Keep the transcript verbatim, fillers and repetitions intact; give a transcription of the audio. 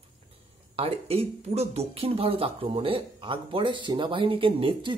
আর এই পুরো দক্ষিণ ভারত আক্রমণে আকবরের সেনাবাহিনীকে নেতৃত্ব